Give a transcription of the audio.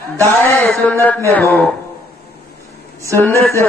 दायरे सुन्नत में हो, सुन्नत से।